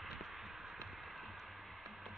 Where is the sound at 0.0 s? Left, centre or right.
Centre.